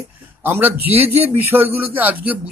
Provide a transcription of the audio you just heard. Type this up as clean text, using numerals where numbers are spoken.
আমরা যে যে বিষয়গুলোকে আজকে।